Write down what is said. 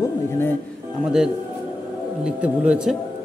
এখানে আমাদের লিখতে ভুল হয়েছে।